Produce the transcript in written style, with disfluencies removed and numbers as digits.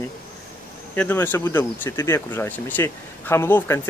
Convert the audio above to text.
Я думаю, що буде лучше тобі, окружающим. Ще й хамло в конце.